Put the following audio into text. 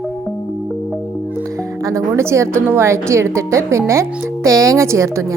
അതും കൂടി ചേർത്തൊന്ന് വഴറ്റിയെടുത്തിട്ട് പിന്നെ തേങ്ങ ചേർത്തു.